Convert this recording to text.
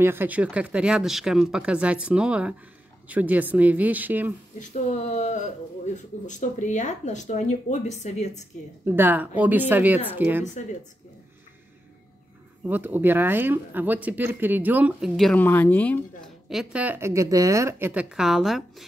Я хочу их как-то рядышком показать снова. Чудесные вещи. И что приятно, что они обе советские. Да, обе советские. Да, обе советские. Вот убираем. А вот теперь перейдем к Германии. Да. Это ГДР, это Кала.